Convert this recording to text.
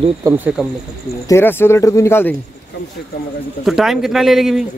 दूध कम से कम में करती है। 13 से 14 लीटर दूध निकाल देगी। कम से कम। तो टाइम कितना ले लेगी भी?